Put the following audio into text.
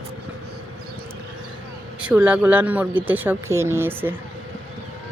শুলাগুলান মুরগিতে সব খেয়ে নিয়েছে।